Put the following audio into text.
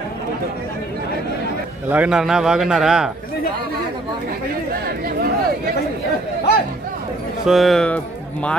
ఎలాగున్నారా? బాగున్నారా? సో మా